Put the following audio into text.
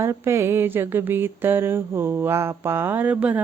भए जग भीतर, होआ पारब्रह्म।